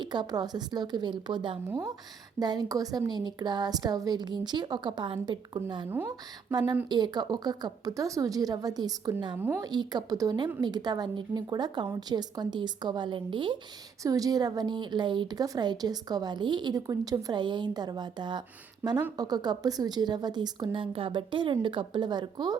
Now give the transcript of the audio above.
ఇక ప్రాసెస్లోకి వెళ్ళిపోదాము. దానికోసం నేను ఇక్కడ స్టవ్ వెలిగించి ఒక పాన్ పెట్టుకున్నాను. మనం ఒక కప్పుతో సూజీ రవ్వ తీసుకున్నాము. ఈ కప్పుతోనే మిగతావన్నిటిని కూడా కౌంట్ చేసుకొని తీసుకోవాలండి. సూజీ రవ్వని లైట్గా ఫ్రై చేసుకోవాలి. ఇది కొంచెం ఫ్రై అయిన తర్వాత మనం ఒక కప్పు సూజీ రవ్వ తీసుకున్నాం కాబట్టి 2 కప్పుల వరకు.